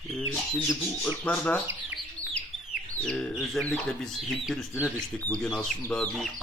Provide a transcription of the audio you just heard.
Şimdi bu ırklarda özellikle biz Hint'in üstüne düştük bugün aslında bir.